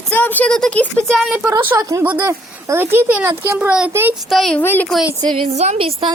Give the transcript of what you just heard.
Це взагалі такий спеціальний порошок. Він буде летіти і над ким пролетить, той вилікується від зомбі і стане.